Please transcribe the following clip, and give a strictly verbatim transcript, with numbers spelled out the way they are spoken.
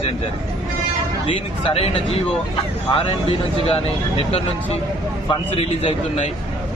జరిగింది. దీనికి సరైన జీవో ఆర్అండ్బి నుంచి కానీ ఎక్కడి నుంచి ఫండ్స్ రిలీజ్ అవుతున్నాయి.